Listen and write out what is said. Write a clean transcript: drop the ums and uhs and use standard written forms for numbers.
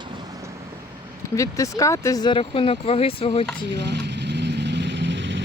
Відтискатись за рахунок ваги свого тіла.